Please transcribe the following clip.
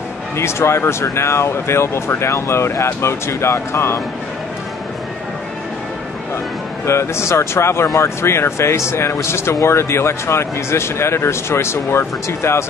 These drivers are now available for download at motu.com. This is our Traveler Mark III interface, and it was just awarded the Electronic Musician Editor's Choice Award for 2000.